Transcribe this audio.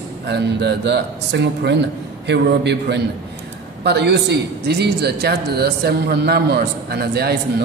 And the single print, here will be print. But you see, this is just the simple numbers, and there is no.